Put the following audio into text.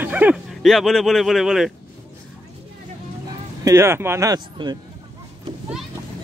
Iya, boleh. Iya, panas.